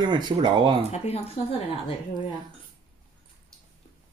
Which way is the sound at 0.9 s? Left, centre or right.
Left.